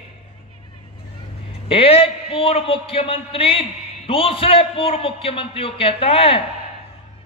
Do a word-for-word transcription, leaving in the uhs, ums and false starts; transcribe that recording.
एक पूर्व मुख्यमंत्री दूसरे पूर्व मुख्यमंत्री को कहता है।